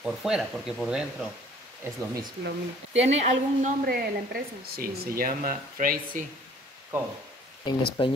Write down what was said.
Por fuera, porque por dentro es lo mismo. Lo mismo. ¿Tiene algún nombre la empresa? Sí, se llama Tracy Co. En español.